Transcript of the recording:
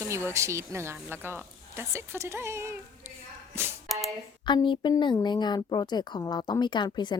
ก็มี worksheet หนึ่งอัน แล้วก็ that's it for today. อันนี้เป็นหนึ่งในงานโปรเจกต์ของเราต้องมีการ present.